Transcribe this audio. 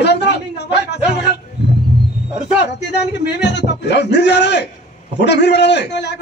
ప్రతిదానికి మేమేదో తప్పు మీరు చేయాలి, ఫోటో మీరు పెట్టాలి.